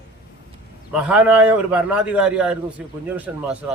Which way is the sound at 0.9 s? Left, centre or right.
Centre.